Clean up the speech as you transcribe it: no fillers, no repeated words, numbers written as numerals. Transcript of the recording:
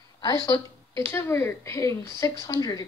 I just looked, it's over hitting 600.